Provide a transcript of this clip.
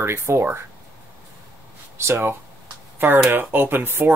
34. So, if I were to open 4